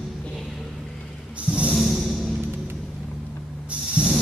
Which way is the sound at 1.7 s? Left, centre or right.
Centre.